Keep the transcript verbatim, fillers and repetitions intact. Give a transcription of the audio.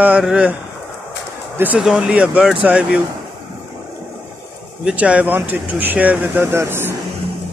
Are, uh, this is only a bird's eye view which I wanted to share with others.